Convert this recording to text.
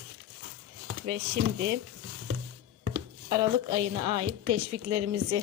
Ve şimdi Aralık ayına ait teşviklerimizi.